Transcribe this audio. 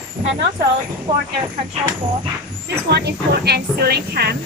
And also for the control board, this one is for and ceiling cam.